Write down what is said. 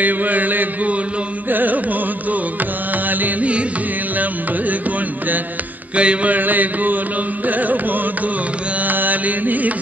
கைவளை கூலுங்க போது காலினி சிலம்பு கொஞ்ச கைவளை கூலுங்க போது காலினி.